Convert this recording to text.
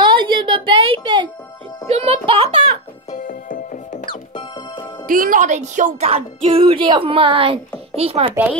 Oh, you're my baby. You're my papa. Do not insult that duty of mine. He's my baby.